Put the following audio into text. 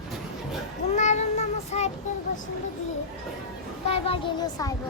Bunların ama sahipleri başında değil. Galiba geliyor sahibi.